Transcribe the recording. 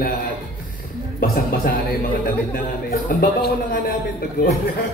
Lahat. Basang-basa na yung mga damit namin. Ang babango na nga namin pag.